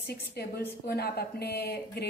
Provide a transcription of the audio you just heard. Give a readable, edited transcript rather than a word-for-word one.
6 tablespoon आप अपने।